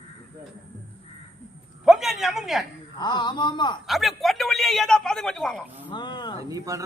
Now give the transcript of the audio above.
பொம்மையா நீ நம்ப முடியாது. ஆமா ஆமா. அப்படியே கொண்ட வழியே ஏதோ பதங்க வச்சுக்குவாங்க. நீ பண்ற.